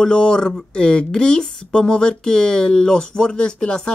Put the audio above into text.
Color gris. Podemos ver que los bordes de las